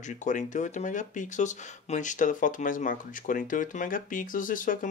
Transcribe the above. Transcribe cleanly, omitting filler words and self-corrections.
De 48 megapixels, uma lente telefoto mais macro de 48 megapixels e sua câmera.